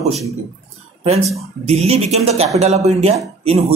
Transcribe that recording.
Question. Friends, Delhi became the capital of India in.